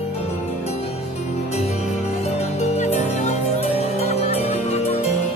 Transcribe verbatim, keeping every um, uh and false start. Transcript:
(no speech)